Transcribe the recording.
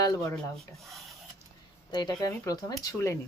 বড় লাউটা। তো এটাকে আমি প্রথমে ছুলে নিই।